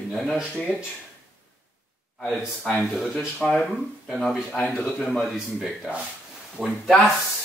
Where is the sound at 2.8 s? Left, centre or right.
Centre.